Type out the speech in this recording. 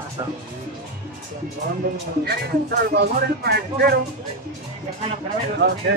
Salvador el Maestro.